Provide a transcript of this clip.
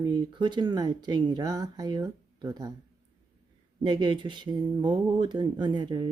거짓말쟁이라 하였도다. 내게 주신 모든 은혜를.